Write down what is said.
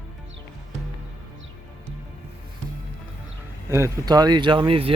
Evet, bu tarihi camiyi